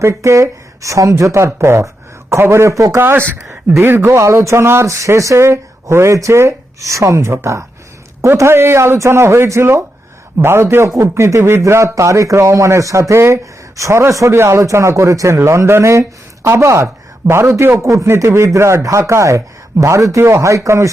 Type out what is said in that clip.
সাপেক্ষে সমঝোতার পর। খবরে প্রকাশ, দীর্ঘ আলোচনার শেষে হয়েছে সমঝোতা। কোথায় এই আলোচনা হয়েছিল? ভারতীয় কূটনীতিবিদরা তারেক রহমানের সাথে সরাসরি আলোচনা করেছেন লন্ডনে। আবার ভারতীয় কূটনীতিবিদরা ঢাকায় ভারতীয় হাই।